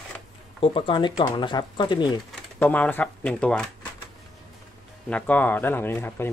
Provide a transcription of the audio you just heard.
อุปกรณ์ในกล่องนะครับ ก็จะมีตัวเมาส์นะครับ1ตัว แล้วก็ด้านหลังตรงนี้นะครับก็จะ